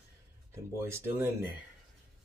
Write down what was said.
Them boys still in there.